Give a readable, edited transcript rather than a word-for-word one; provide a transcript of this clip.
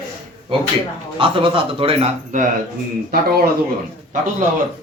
Okay, असं बस. आता थोडे ना ताटावळा दोघं पण ताट उचला वर.